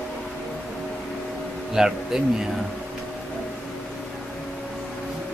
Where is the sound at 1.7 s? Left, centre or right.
Centre.